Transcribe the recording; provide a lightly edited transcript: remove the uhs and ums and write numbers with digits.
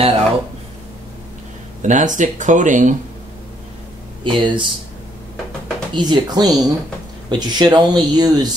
That out. The nonstick coating is easy to clean, but you should only use